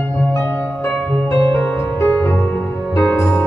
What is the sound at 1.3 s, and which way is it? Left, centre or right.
Music, left.